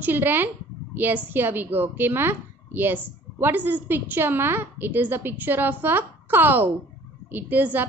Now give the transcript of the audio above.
Children? Yes, here we go. Okay, ma? Yes. What is this picture, ma? It is the picture of a cow. It is a